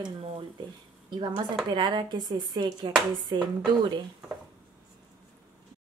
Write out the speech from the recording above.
El molde. Y vamos a esperar a que se seque, a que se endure.